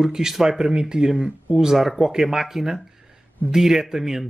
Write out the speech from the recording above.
Porque isto vai permitir-me usar qualquer máquina diretamente.